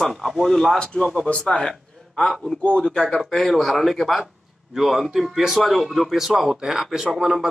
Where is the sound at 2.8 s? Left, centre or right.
Centre.